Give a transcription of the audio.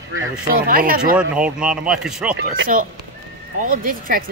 I was showing him little Jordan holding on to my controller. So all Digitrax